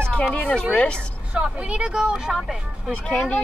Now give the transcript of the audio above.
Candy in his wrist? We need to go shopping. There's candy.